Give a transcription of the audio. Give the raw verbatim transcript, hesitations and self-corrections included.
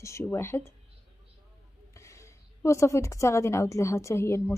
شي واحد. وصافي ديك الساعة غادي نعاود لها حتى هي.